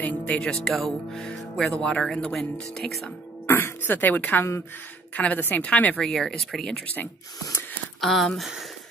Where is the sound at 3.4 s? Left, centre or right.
Left.